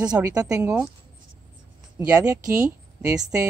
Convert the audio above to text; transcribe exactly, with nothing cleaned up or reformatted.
Entonces ahorita tengo ya de aquí, de este.